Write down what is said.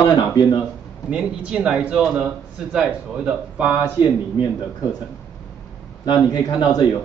在哪边呢？您一进来之后呢，是在所谓的发现里面的课程。那你可以看到这有。